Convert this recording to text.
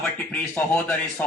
కాబట్టి ప్రియ సహోదరి.